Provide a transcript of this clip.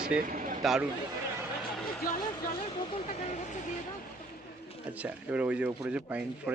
দারুণ। আচ্ছা, এবার ওই যে ওপরে যে পাইন।